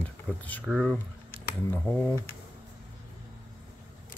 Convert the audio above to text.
Put the screw in the hole.